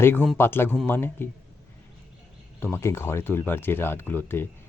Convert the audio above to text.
ঘুম পাতলা ঘুম মানে কি? তোমাকে ঘরে তুলবার যে রাতগুলোতে।